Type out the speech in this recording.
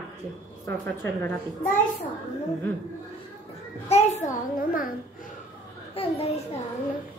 Sto facendo la pizza. Dove sono? Dove sono, mamma? Dove sono?